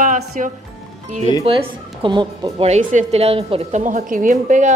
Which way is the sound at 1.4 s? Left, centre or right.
Right.